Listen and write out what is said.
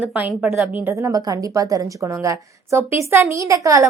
பயன்படுது அப்படின்றத நம்ம கண்டிப்பாக தெரிஞ்சுக்கணுங்க. ஸோ பிஸ்தா நீண்ட காலம்.